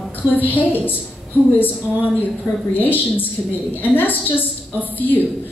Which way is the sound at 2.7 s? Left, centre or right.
Left.